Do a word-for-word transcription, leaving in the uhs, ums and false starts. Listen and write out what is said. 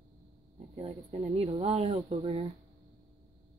I feel like it's gonna need a lot of help over here.